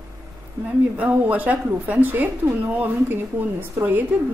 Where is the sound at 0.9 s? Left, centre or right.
Centre.